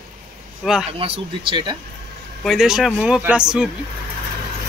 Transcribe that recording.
বাহ, ঠাকুমার স্যুপ দিচ্ছে এটা। 35 টাকা মোমো প্লাস স্যুপ।